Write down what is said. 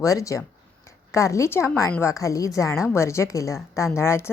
वर्ज्य. कारलीच्या मांडवाखाली जाणं वर्ज्य केलं. तांदळाचं.